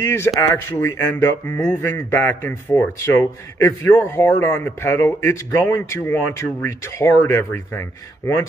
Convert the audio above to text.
These actually end up moving back and forth. So if you're hard on the pedal, it's going to want to retard everything. Once